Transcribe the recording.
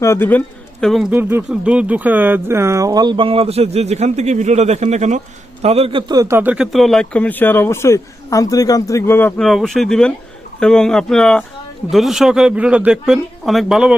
আপনারা দিবেন এবং দূর দূর দূর দূর অল বাংলাদেশের যে যেখান থেকে ভিডিওটা দেখেন না কেন তাদের ক্ষেত্রেও like, comment, share অবশ্যই আন্তরিকভাবে আপনারা অবশ্যই দিবেন এবং আপনারা ধৈর্য সহকারে ভিডিওটা দেখবেন, অনেক ভালো।